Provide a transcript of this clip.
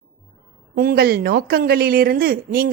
உங்கள் நோக்கங்களிலிருந்து நீங்கள்.